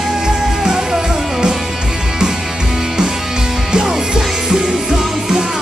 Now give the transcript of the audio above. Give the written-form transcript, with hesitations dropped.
Your sex is on fire.